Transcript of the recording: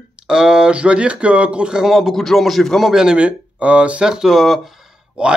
Je dois dire que contrairement à beaucoup de gens, moi j'ai vraiment bien aimé. Certes, ouais,